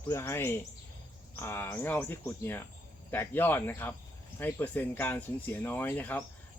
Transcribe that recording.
เพื่อให้ เง่าที่ขุดเนี่ยแตกยอดนะครับ ให้เปอร์เซ็นต์การสูญเสียน้อยนะครับ